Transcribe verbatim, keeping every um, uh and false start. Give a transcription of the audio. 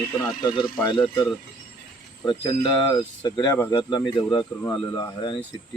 पण आता जर पाहिलं तर प्रचंड सगळ्या भागातला मी दौरा करून आलेलो आहे आणि सिटी.